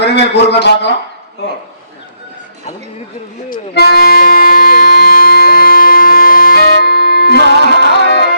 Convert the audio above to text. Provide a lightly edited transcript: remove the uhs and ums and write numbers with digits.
பெருமையை கூறுங்க பார்க்கலாம்.